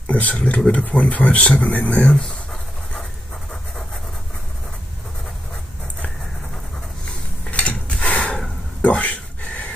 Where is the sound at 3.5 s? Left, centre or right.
Centre.